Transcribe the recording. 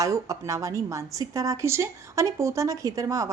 અપનાવવાની માનસિકતા રાખે છે અને પોતાના ખેતરમાં.